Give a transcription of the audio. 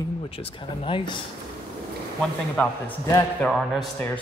Which is kind of nice. One thing about this deck, there are no stairs.